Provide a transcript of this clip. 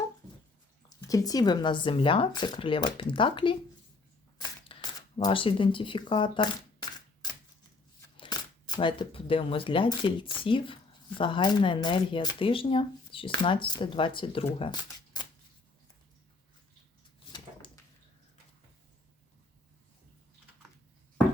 Тільці ви в нас земля, це королева Пентаклі, ваш ідентифікатор. Давайте подивимось для тільців загальна енергія тижня 16-22.